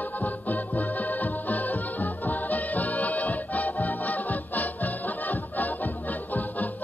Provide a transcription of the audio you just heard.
(no speech)